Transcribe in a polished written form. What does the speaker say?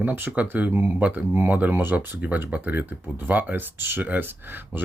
Na przykład model może obsługiwać baterię typu 2S, 3S, może.